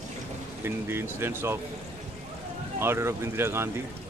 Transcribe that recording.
In the incidents of murder of Indira Gandhi.